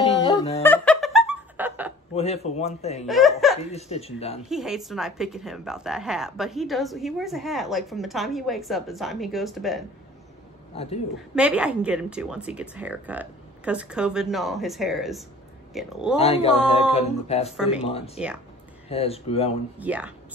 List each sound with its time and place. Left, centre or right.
0.2 s laughter: centre
2.1 s a man's voice: centre
3.1 s speech: centre
3.7 s a man's voice: centre
4.5 s speech: centre
10.8 s a man's voice: centre
11.3 s speech: centre
16.2 s a man's voice: centre
17.6 s speech: centre
17.8 s a man's voice: centre
19.8 s speech: centre